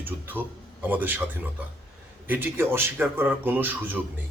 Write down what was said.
যুদ্ধ, আমাদের স্বাধীনতা, এটিকে অস্বীকার করার কোনো সুযোগ নেই।